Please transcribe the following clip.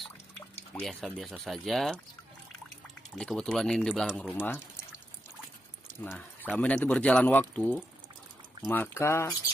Biasa-biasa saja. Ini kebetulan ini di belakang rumah. Nah, sampai nanti berjalan waktu, maka